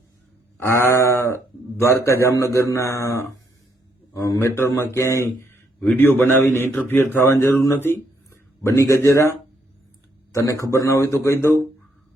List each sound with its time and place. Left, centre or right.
0.6 s a man's voice: left
5.9 s a man's voice: left
10.3 s a man's voice: left